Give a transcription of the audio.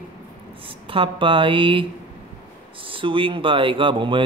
Stop by, swing by가 뭐뭐에.